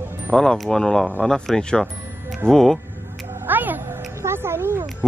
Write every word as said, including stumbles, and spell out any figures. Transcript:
Olha lá voando lá, lá na frente, ó. Voou. Olha, passarinho.